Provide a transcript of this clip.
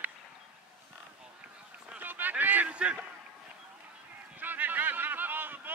Go back in. Hey, guys, gotta follow the ball.